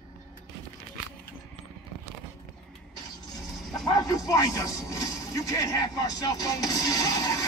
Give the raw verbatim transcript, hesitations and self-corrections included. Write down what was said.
How'd you find us? You can't hack our cell phones.